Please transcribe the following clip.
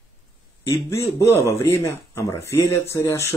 И было во время Амрафеля, царя